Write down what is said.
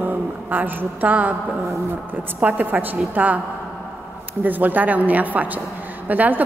ajuta, îți poate facilita dezvoltarea unei afaceri. Pe de altă